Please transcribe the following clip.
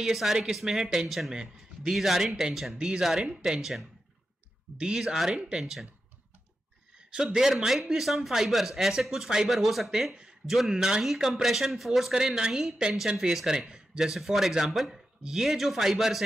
ये सारे किस में है? टेंशन में है। These are in tension, these are in tension, these are in tension. So there might be some fibres, ऐसे कुछ फाइबर हो सकते हैं जो ना ही कंप्रेशन फोर्स करें ना ही टेंशन फेस करें। जैसे फॉर एग्जांपल ये जो फाइबर्स